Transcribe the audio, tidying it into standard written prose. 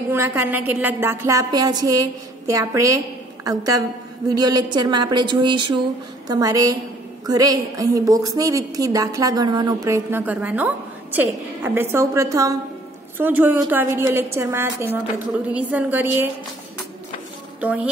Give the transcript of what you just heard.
ગુણાકારના કેટલાક દાખલા આપ્યા છે, તે આપણે આવતા વિડીયો લેક્ચરમાં આપણે જોઈશું. તમારે ઘરે અહીં બોક્સની રીતથી દાખલા ગણવાનો પ્રયત્ન કરવાનો છે. આપણે સૌપ્રથમ શું જોયું હતું આ વિડીયો લેક્ચરમાં, તેનું આપણે થોડું રિવિઝન કરીએ. તો અહીં